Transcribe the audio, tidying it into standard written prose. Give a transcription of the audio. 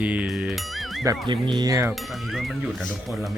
แบบเงียบๆ ตอนนี้รถมันหยุดนะทุกคนเรา